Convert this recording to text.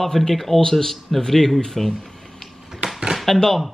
Vind ik alleszins een vrij goeie film. En dan.